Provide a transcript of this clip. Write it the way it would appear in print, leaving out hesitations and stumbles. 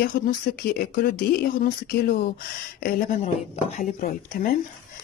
ياخد نص كيلو دقيق، ياخد نص كيلو لبن رايب أو حليب رايب، تمام.